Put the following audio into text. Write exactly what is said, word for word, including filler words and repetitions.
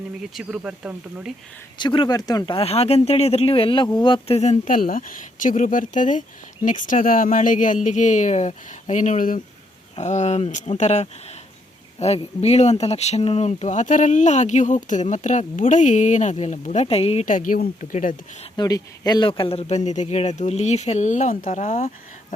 ನಿಮಗೆ ಚಿಗುರು ಬರ್ತಾ ಉಂಟು ನೋಡಿ, ಚಿಗುರು ಬರ್ತಾ ಉಂಟು. ಹಾಗಂತೇಳಿ ಅದರಲ್ಲಿ ಎಲ್ಲ ಹೂವಾಗ್ತದೆ ಅಂತಲ್ಲ, ಚಿಗುರು ಬರ್ತದೆ. ನೆಕ್ಸ್ಟ್ ಅದ ಮಳೆಗೆ ಅಲ್ಲಿಗೆ ಏನು ಹೇಳೋದು, ಒಂಥರ ಬೀಳುವಂಥ ಲಕ್ಷಣವೂ ಉಂಟು. ಆ ಥರ ಎಲ್ಲ ಆಗಿ ಹೋಗ್ತದೆ. ಮಾತ್ರ ಬುಡ ಏನಾಗಲಿಲ್ಲ, ಬುಡ ಟೈಟಾಗಿ ಉಂಟು ಗಿಡದ್ದು. ನೋಡಿ, ಯೆಲ್ಲೋ ಕಲರ್ ಬಂದಿದೆ ಗಿಡದ್ದು, ಲೀಫ್ ಎಲ್ಲ ಒಂಥರ.